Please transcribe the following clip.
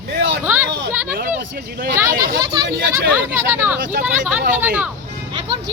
ঘর জায়গা দিয়েছে, নিজেরা ঘর বেঁধে নাও, নিজেরা ঘর বেঁধে নাও। এখন।